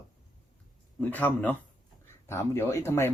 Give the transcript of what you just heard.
มื้อค่ำเนาะถามเดี๋ยวเอ๊ะทำไม